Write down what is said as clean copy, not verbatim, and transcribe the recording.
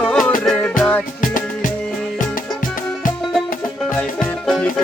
ডাকি। আইতে ঠিক।